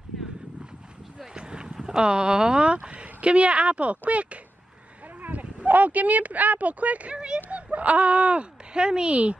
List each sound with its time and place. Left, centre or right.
1.3 s a sound: right
1.8 s speech: right
5.2 s a sound: right
5.7 s speech: right
7.1 s speech: right
7.3 s speech: right